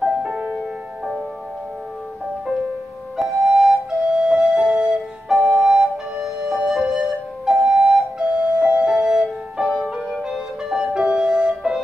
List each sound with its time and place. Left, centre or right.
0.0 s music: centre
0.3 s music: right
3.2 s flute: centre
7.6 s music: right